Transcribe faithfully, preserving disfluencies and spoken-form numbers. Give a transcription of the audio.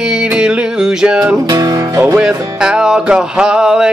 Illusion with alcoholic.